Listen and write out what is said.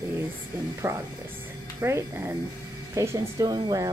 is in progress. Great, and patient's doing well.